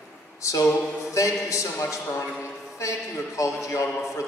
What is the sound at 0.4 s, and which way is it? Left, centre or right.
A man's voice, left.